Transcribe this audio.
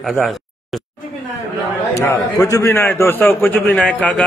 ادا ها ڪجهه به ناهي دوستو، ڪجهه به ناهي ڪا.